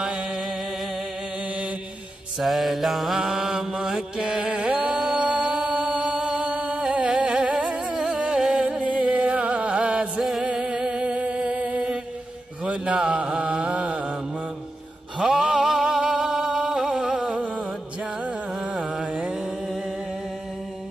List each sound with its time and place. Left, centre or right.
2.4 s mantra: centre
4.8 s music: centre
8.8 s music: right
10.8 s music: centre
12.6 s mantra: right
15.1 s a sound: centre
18.6 s music: centre